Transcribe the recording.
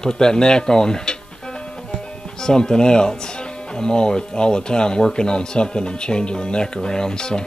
Put that neck on something else. I'm always all the time working on something and changing the neck around. So.